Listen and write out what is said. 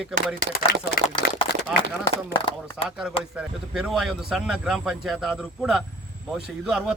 ಎಂಬ ರೀತಿಯ ಕನಸು ಅವರಲ್ಲಿದೆ. ಆ ಕನಸನ್ನು ಅವರು ಸಾಕಾರಗೊಳಿಸ್ತಾರೆ. ಇವತ್ತು ಪೆರುವಾಯಿ ಒಂದು ಸಣ್ಣ ಗ್ರಾಮ ಪಂಚಾಯತ್ ಆದರೂ ಕೂಡ ಬಹುಶಃ ಇದು 60.